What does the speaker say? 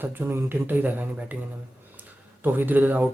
তার জন্য ইন্টেন্টটাই দেখায়নি ব্যাটিংয়ে নেমে। তৌহিদ হৃদয় আউট।